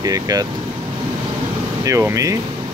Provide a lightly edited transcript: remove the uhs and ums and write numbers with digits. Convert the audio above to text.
Kéket. Jó, mi?